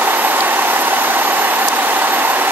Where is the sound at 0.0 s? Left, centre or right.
Right.